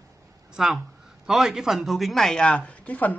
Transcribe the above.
Sao? Thôi cái phần thấu kính này, cái phần.